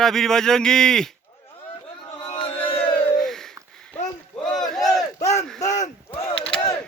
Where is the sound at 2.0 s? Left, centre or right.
Left.